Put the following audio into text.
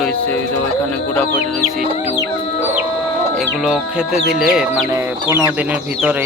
রয়েছে, ওই যে ওইখানে গুঁড়া পড়ে রয়েছে একটু। এগুলো খেতে দিলে মানে 15 দিনের ভিতরে।